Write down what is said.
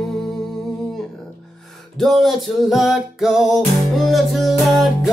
Don't let your light go, let your light go.